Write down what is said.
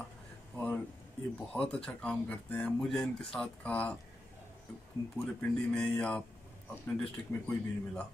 और ये बहुत अच्छा काम करते हैं। मुझे इनके साथ का पूरे पिंडी में या अपने डिस्ट्रिक्ट में कोई भी नहीं मिला।